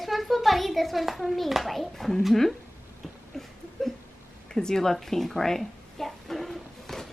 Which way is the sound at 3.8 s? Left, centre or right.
Centre.